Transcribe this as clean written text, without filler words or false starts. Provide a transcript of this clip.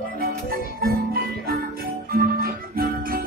(no speech)